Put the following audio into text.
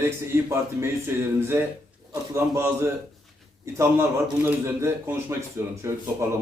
Gerekse İYİ Parti meclis üyelerimize atılan bazı ithamlar var. Bunlar üzerinde konuşmak istiyorum. Şöyle bir toparlama.